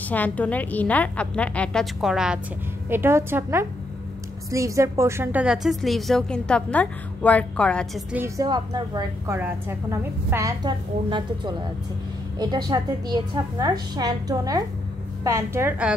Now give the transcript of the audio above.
শ্যান্টনের inner আপনার attach করা আছে। এটা হচ্ছে আপনার স্লিভসের পোর্শনটা যাচ্ছে, স্লিভসেও কিন্তু আপনার ওয়ার্ক করা আছে, স্লিভসেও আপনার ওয়ার্ক করা আছে। এখন আমি প্যান্ট আর ওড়নাতে চলে যাচ্ছি। এটার সাথে দিয়েছে আপনার শ্যান্টনের প্যান্টের।